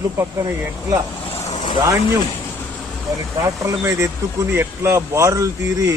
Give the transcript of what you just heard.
పక్కన ఎట్లా ధాన్యం మరి ట్రాక్టర్ల మీద ఎత్తుకుని ఎట్లా బారులు తీరి.